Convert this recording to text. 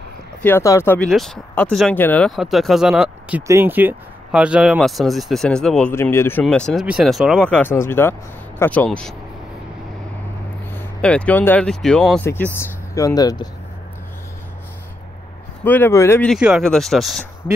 Fiyat artabilir. Atacaksın kenara. Hatta kazana kitleyin ki harcayamazsınız, isteseniz de bozdurayım diye düşünmezsiniz. Bir sene sonra bakarsınız bir daha kaç olmuş. Evet, gönderdik diyor. 18 gönderdi. Böyle böyle birikiyor arkadaşlar.